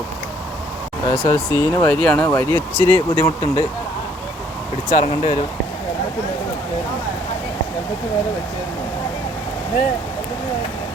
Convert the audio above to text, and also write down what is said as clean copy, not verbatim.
ഏകദേശം ഒരു സീന് വരിയാണ്. വരി ഇച്ചിരി ബുദ്ധിമുട്ടുണ്ട്, പിടിച്ചിറങ്ങേണ്ടി വരും.